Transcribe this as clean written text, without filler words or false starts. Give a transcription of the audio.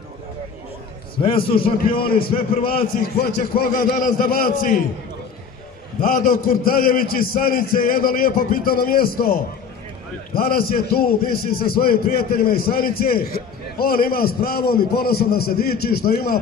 Sve su šampioni, sve prvaci, ko će koga danas da baci? Dado Kurtaljević iz Sanice, jedno lijepo pitano mjesto. Danas je tu, misli sa svojim prijateljima iz Sanice. On ima s pravom i ponosom da se diči što ima.